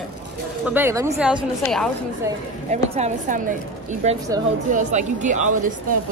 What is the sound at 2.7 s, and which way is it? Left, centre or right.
A woman's voice, right.